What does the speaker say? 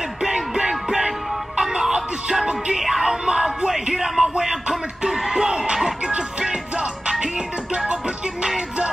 Bang, bang, bang. I'ma up this chopper, get out my way. Get out my way, I'm coming through. Boom, go get your fans up. He in the dirt, go pick your mans up.